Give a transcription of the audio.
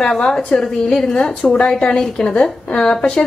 റവ ചെറുതീയിലിരുന്ന് ചൂടായിട്ടാണ് ഇരിക്കുന്നത്. പക്ഷെ